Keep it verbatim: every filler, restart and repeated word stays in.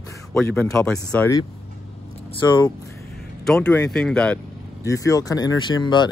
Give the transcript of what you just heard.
what you've been taught by society. So don't do anything that you feel kind of inner shame about.